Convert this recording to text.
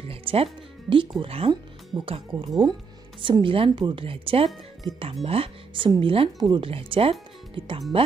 Derajat dikurang buka kurung 90 derajat ditambah 90 derajat ditambah.